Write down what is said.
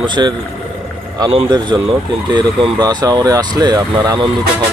মানুষের আনন্দের জন্য, কিন্তু এরকম রাশ আওয়ারে আসলে আপনার আনন্দ তো হবে।